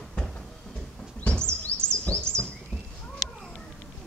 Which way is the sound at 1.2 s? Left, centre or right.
Left.